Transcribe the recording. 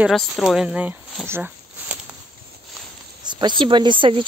Расстроенные уже. Спасибо лесовичку.